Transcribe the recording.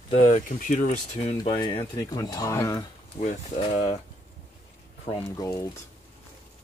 The computer was tuned by Anthony Quintana with chrome gold.